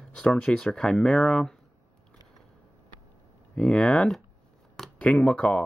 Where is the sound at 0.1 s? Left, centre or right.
Centre.